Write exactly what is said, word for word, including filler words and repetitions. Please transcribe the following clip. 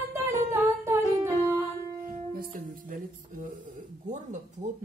Дали дан, дали дан. На сцену у тебя лицо, э, горло плотно.